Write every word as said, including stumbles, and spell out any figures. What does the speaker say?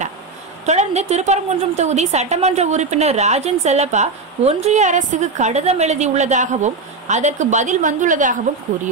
தொடர்ந்து திருப்பரங்குன்றம் தொகுதி சட்டமன்ற உறுப்பினர் ராஜன் செல்லப்பா ஒன்றிய அரசுக்கு கடிதம் எழுதியுள்ளதாகவும் அதற்கு பதில் வந்துள்ளதாகவும் கூறியுள்ளார்.